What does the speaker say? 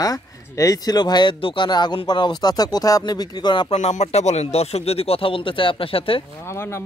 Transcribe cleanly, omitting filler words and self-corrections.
হ্যাঁ, এই ছিল ভাইয়ের দোকানে আগুন পাড়ার অবস্থা। আচ্ছা, কোথায় আপনি বিক্রি করেন, আপনার নাম্বারটা বলেন, দর্শক যদি কথা বলতে চায় আপনার সাথে। আমার।